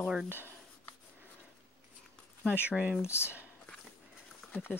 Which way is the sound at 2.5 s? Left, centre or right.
Centre.